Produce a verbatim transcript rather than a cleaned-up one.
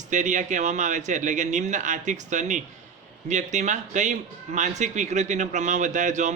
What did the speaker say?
Hysteria કહેવામાં આવે છે. એટલે કે નિમ્ન આર્થિક સ્તરની વ્યક્તિમાં કઈ માનસિક વિકૃતિનું પ્રમાણ વધારે જોવા.